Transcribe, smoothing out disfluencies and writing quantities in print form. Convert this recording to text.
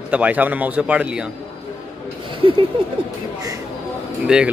तो भाई साहब ने माउस पढ़ लिया। देख।